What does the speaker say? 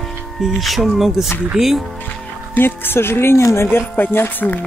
И еще много зверей. Нет, к сожалению, наверх подняться не